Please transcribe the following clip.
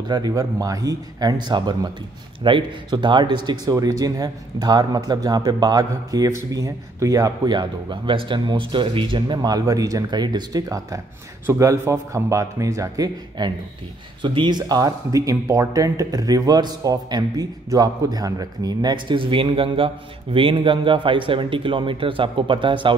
River Mahi and Sabarmati, right. So Dhar district से origin है, धार मतलब जहाँ पे बाघ केव्स भी हैं, तो ये आपको याद होगा। Western most region में मालवा रीजन का ये डिस्ट्रिक्ट आता है। सो गल्फ ऑफ खंबात में जाके एंड होती है। So these are the important rivers of MP जो आपको ध्यान रखनी है। Next is Wainganga. Wainganga 570 kilometres आपको पता है।